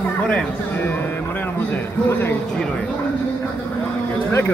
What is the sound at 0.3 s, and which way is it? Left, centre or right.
Speech, centre.